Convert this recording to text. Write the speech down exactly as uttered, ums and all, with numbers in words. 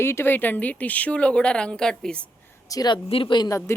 Light weight అండి. టిష్యూలో కూడా రంకాట్ పీస్. చీర అద్దిరిపోయింది, అద్దిరి.